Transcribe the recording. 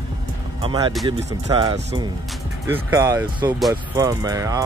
I'm gonna have to get me some tires soon. This car is so much fun, man.